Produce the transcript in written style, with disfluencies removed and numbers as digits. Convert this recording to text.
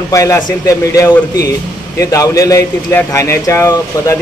पाहिलं असेल त्या मीडियावरती ते दावलेलं आहे तिथल्या ठाण्याच्या.